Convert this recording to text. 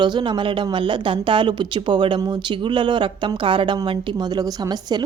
రోజు నమలడం వల్ల దంతాలు పుచ్చిపోవడము, చిగుళ్ళలో రక్తం కారడం వంటి మొదలగు సమస్యలు.